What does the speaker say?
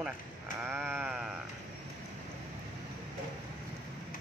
Nè.